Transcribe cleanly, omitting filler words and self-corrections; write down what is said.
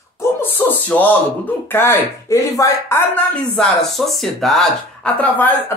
Como sociólogo, Durkheim, ele vai analisar a sociedade através